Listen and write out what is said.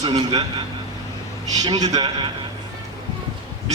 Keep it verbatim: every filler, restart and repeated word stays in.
Önünde şimdi de.